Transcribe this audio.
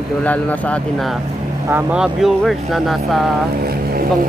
Lalo na sa atin na mga viewers na nasa ibang